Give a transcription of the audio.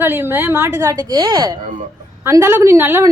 கழியுமே மாட்டுக்காட்டுக்கு. ஆமா. அந்த அளவுக்கு நீ நல்லவன்.